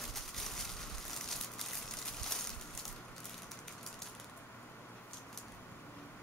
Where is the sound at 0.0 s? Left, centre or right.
Centre.